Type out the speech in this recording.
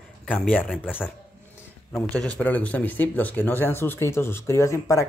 Cambiar, reemplazar. Bueno, muchachos, espero les gusten mis tips. Los que no se han suscrito, suscríbanse para